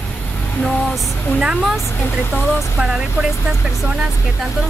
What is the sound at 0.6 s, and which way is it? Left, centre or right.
Vehicle, centre.